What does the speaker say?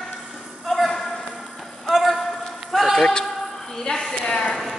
Over. Over. Perfect. Feet up there.